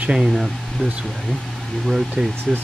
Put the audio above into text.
Chain up this way. It rotates this.